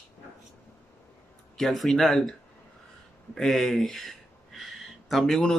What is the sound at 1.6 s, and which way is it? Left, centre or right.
Speech, centre.